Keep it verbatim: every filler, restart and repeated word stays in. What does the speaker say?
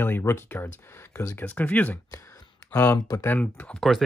Rookie cards because it gets confusing. Um, but then, of course, they